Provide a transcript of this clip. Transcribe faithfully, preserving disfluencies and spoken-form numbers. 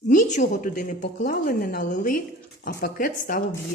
Нічого туди не поклали, не налили, а пакет став об'ємним.